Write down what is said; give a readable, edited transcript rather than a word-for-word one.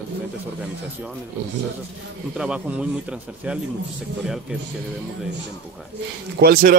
Diferentes organizaciones, empresas, un trabajo muy, muy transversal y multisectorial que debemos de empujar. ¿Cuál será?